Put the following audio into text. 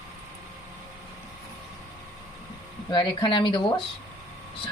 এবার এখানে আমি দেবো।